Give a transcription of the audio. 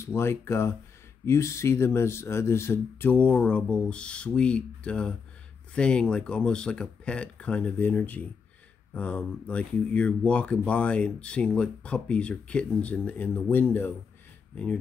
Like you see them as this adorable, sweet thing, like almost like a pet kind of energy. Like you're walking by and seeing like puppies or kittens in the window, and you're